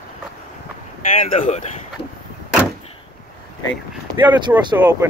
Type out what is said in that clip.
And the hood. Okay, the other two are still open.